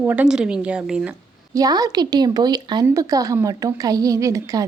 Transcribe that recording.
உடஞ்சிருவீங்க அப்படின்னு. யார்கிட்டேயும் போய் அன்புக்காக மட்டும் கையேந்தி நிற்காது.